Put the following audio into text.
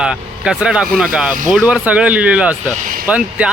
कचरा टाकू नका, बोर्डवर सगळं लिहिलेलं असतं, पण त्या.